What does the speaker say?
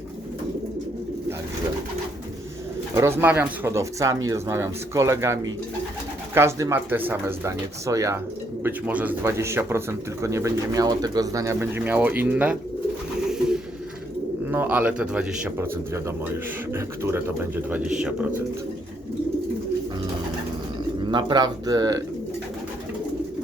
Także rozmawiam z hodowcami, rozmawiam z kolegami. Każdy ma te same zdanie co ja. Być może z 20% tylko nie będzie miało tego zdania, będzie miało inne. No ale te 20% wiadomo już, które to będzie 20%. Naprawdę.